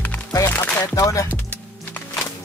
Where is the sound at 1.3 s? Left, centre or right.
Centre.